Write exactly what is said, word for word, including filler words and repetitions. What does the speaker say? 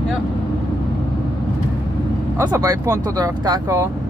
Ja. Az a baj, pont odarakták a.